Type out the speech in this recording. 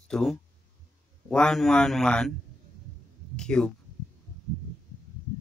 To 111 cube.